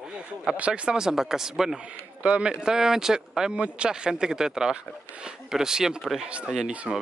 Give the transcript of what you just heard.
A pesar que estamos en vacaciones, bueno, todavía hay mucha gente que todavía trabaja, pero siempre está llenísimo.